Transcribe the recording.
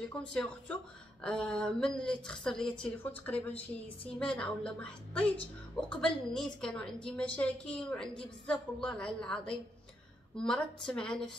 لكم surtout من اللي تخسر لي التليفون تقريبا شي سيمانه اولا ما حطيتش، وقبل النيت كانوا عندي مشاكل وعندي بزاف، والله العلي العظيم مرضت مع نفسي.